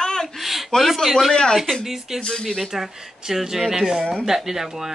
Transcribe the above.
What These kids would be better children if that did go on.